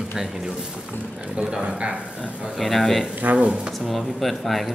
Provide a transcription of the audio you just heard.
ให้เห็นอยู่ ตรงจอทางกลาง โอเคนะพี่ ครับผม สมมติว่าพี่เปิดไฟล์ขึ้น